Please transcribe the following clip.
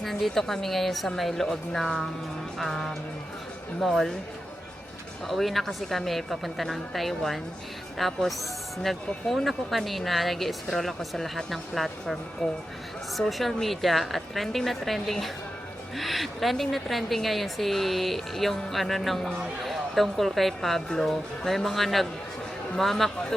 Nandito kami ngayon sa may loob ng mall. Pauwi na kasi kami papunta ng Taiwan. Tapos, nagpo-phone ako kanina, nag scroll ako sa lahat ng platform ko, social media, at trending na trending, trending na trending ngayon si yung ano ng tungkol kay Pablo. May mga nagmamakto.